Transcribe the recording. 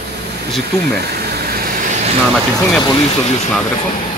Ζητούμε να ανακληθούν οι απολύσεις των δύο συναδέλφων.